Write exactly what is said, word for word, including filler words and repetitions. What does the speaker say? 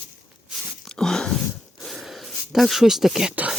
О, так щось таке то.